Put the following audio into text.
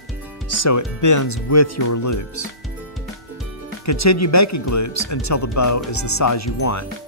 so it bends with your loops. Continue making loops until the bow is the size you want.